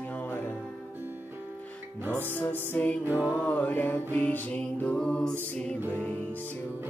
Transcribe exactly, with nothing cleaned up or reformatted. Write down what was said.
Nossa Senhora, Virgem do Silêncio.